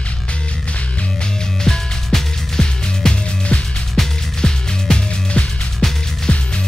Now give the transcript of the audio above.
(no speech)